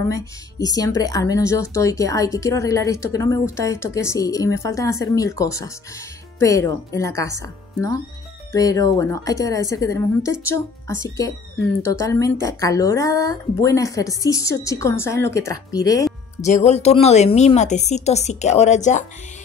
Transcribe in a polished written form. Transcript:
Y siempre, al menos yo estoy que, ay, que quiero arreglar esto, que no me gusta esto, que sí, y me faltan hacer mil cosas, pero en la casa, ¿no? Pero bueno, hay que agradecer que tenemos un techo, así que totalmente acalorada, buen ejercicio, chicos, no saben lo que transpiré. Llegó el turno de mi matecito, así que ahora ya.